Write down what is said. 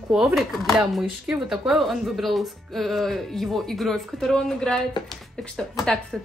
Коврик для мышки. Вот такой он выбрал его игрой, в которую он играет. Так что вот так вот.